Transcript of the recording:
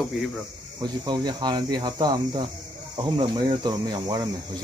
ꯇꯧꯕꯤꯔꯤꯕ꯭ꯔꯥ? ꯍꯧꯖꯤꯛ ꯐꯥꯎꯁꯦ ꯍꯥꯟꯅꯗꯤ ꯍꯞꯇꯥ ꯑꯃꯗ ꯑꯍꯨꯝꯂꯛ ꯃꯔꯤꯔꯛ ꯇꯧꯔꯝꯃꯦ, ꯌꯥꯝ ꯋꯥꯔꯝꯃꯦ꯫ ꯍꯧꯖꯤꯛ꯫